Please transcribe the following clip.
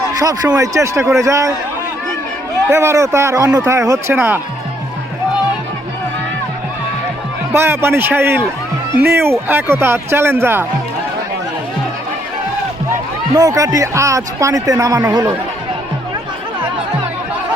সব সময় চেষ্টা করে যায়, এবারও তার অন্যথায় হচ্ছে না। বায়াপানিশাইল নিউ একতা চ্যালেঞ্জার নৌকাটি আজ পানিতে নামানো হলো।